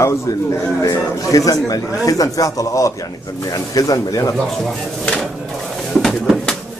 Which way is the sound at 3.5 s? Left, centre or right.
Left.